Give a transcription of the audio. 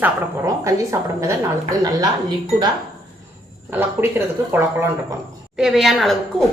சாப்பிட போகிறோம். கஞ்சி சாப்பிடும்போது நாளுக்கு நல்லா லிக்விடாக நல்லா குடிக்கிறதுக்கு கொல கொலன்னு இருக்கும். தேவையான அளவுக்கு.